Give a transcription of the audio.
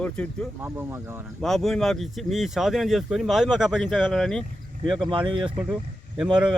కోరుచుంటూ మా భూమి మాకు కావాలని, మా భూమి మాకు ఇచ్చి మీ స్వాధీనం చేసుకొని మాది మాకు అప్పగించగలరని మీ యొక్క మనవి చేసుకుంటూ ఎంఆర్ఓ.